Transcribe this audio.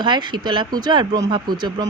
হয় শীতলা পুজো আর ব্রহ্মা পুজো।